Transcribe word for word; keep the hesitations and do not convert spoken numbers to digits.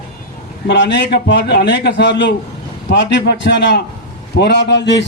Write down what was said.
మరి అనేక పార్టీ అనేక సార్లు పార్టీ పక్షాన పోరాటాలు చేసి.